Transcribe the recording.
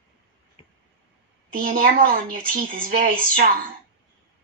The enamel in your teeth is very strong.